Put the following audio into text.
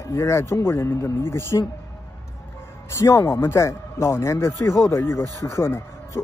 热爱中国人民这么一个心。希望我们在老年的最后的一个时刻呢，